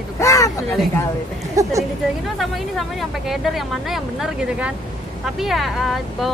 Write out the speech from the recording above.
Gitu kan. Kali-kali. Sering dicengin, oh sama ini sampai keder yang mana yang benar gitu kan. Tapi ya bahwa